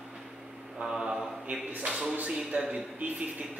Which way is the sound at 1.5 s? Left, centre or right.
Right.